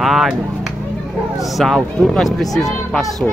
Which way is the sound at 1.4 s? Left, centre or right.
Centre.